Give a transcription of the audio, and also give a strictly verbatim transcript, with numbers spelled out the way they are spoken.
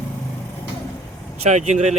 Charging relay.